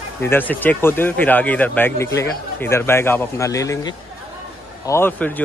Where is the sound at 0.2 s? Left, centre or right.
Centre.